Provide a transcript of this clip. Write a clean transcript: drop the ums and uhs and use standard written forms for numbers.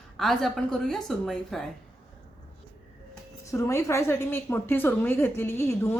आज आपण करूया सुरमई फ्राय. सुरमई फ्रायसाठी मी एक मोठी सुरमई घेतलेली, ही धुवून.